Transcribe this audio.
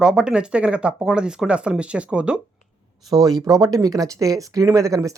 Property నచ్చితే కనుక తప్పకుండా తీసుకోండి, అస్సలు మిస్ చేసుకోవద్దు. సో ఈ ప్రాపర్టీ మీకు నచ్చితే స్క్రీన్ మీద కనిపిస్తున్న